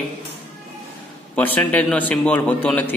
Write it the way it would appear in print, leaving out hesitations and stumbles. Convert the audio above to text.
પર્સન્ટેજનો symbol હોતો નથી.